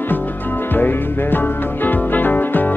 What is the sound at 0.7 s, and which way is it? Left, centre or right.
Music, left.